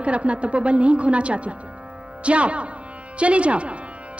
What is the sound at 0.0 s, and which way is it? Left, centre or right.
A man's voice, right.